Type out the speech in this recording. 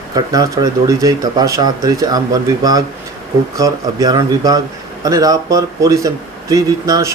ઘટના સ્થળે દોડી જઈ તપાસ હાથ ધરી છે. આમ વન વિભાગ, ઘુડખર અભયારણ્ય વિભાગ અને રાપર પોલીસ એમ ત્રિરીતના.